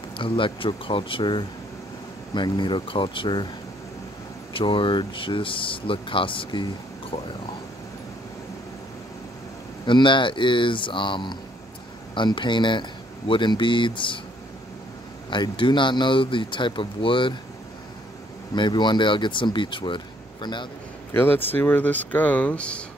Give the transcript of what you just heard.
Electroculture, magnetoculture, Georges Lakhovsky coil. And that is unpainted wooden beads. I do not know the type of wood. Maybe one day I'll get some beech wood. For now, yeah, let's see where this goes.